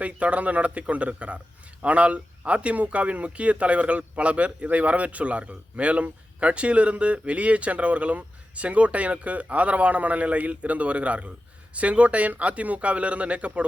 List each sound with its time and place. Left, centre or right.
0.0 s a man's voice: right